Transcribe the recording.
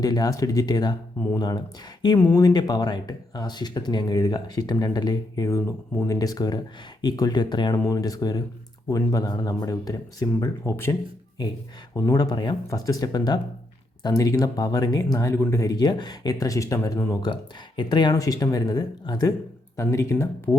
Last digit ഏതാ? 3ആണ്. ഈ 3-ന്റെ പവറായിട്ട് ആ ശിഷ്ടത്തിനെ അങ്ങ് എഴുതുക. ശിഷ്ടം 2അല്ലേ എഴുതുന്നു. 3-ന്റെ square equal to എത്രയാണ്? 3-ന്റെ സ്ക്വയർ 9ആണ് നമ്മുടെ ഉത്തരം. Simple option A. ഒന്നുകൂടെ പറയാം. ഫസ്റ്റ് സ്റ്റെപ്പ് എന്താ? തന്നിരിക്കുന്ന പവറിനെ 4 കൊണ്ട് ഹരിക്കുക. എത്ര ശിഷ്ടം വരുന്നു നോക്കുക. എത്രയാണോ ശിഷ്ടം വരുന്നത് അത് തന്നിരിക്കുന്ന